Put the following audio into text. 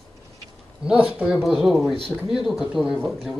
У нас преобразовывается к виду, который для